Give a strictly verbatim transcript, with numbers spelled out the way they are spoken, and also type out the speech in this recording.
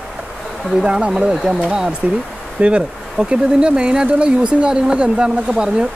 അപ്പോൾ ഇതാണ് നമ്മൾ വയ്ക്കാൻ പോകുന്ന R C B liver. Okay, അപ്പോൾ ഇതിന്റെ മെയിനായിട്ടുള്ള യൂസും കാര്യങ്ങളൊക്കെ എന്താണെന്നൊക്കെ പറഞ്ഞ്.